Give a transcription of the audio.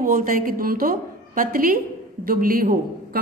बोलता है कि तुम तो पतली दुबली हो।